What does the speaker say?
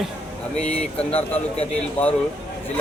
आम्ही कंधार तालुक्यातील बारुळ, जिल्हा.